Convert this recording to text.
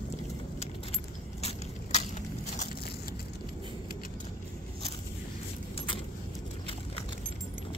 (no speech)